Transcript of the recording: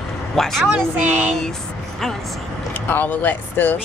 Watch some movies. I want to sing. All of that stuff.